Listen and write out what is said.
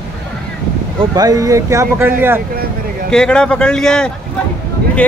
ओ भाई ये क्या पकड़ लिया? केकड़ा पकड़ लिया है।